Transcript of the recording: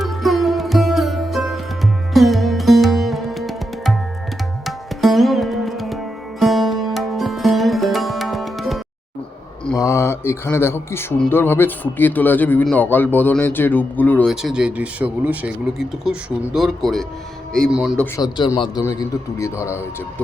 মা এখানে দেখো কি সুন্দরভাবে ফুটিয়ে তোলা হয়েছে বিভিন্ন অকাল বদনের যে রূপগুলো রয়েছে, যে দৃশ্যগুলো, সেগুলো কিন্তু খুব সুন্দর করে এই মণ্ডপ সজ্জার মাধ্যমে কিন্তু তুলে ধরা হয়েছে। তো।